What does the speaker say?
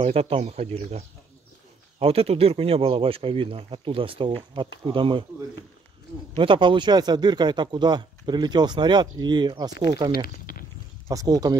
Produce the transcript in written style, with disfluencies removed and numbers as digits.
Это там мы ходили, да. А вот эту дырку не было, батюшка, видно. Оттуда, с того, откуда мы. Ну это получается дырка, это куда прилетел снаряд и осколками.